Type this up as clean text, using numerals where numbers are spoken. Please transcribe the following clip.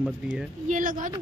भी है। ये लगा।